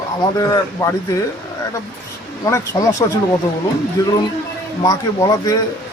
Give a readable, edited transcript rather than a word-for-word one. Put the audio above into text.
আমাদের বাড়িতে একটা অনেক সমস্যা ছিল কতগুলো, যেগুলো মাকে বলাতে।